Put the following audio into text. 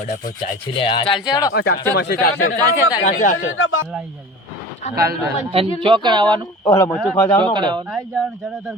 વડાપાવ ચાલશે લે આ. ચાલશે હેડો. ચાલશે માસી, ચાલશે. ચાલશે, ચાલશે. ચાલશે, ચાલશે. કાલ અને ચોકણ આવવાનું. ઓલા મરચું ખાવા જવાનું આપણે. ચોકણ આવવાનું. આઈ જવાનું ચડોતર.